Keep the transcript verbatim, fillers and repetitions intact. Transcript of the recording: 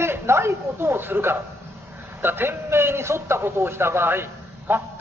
ないことをするから。だから天命に沿ったことをした場合、全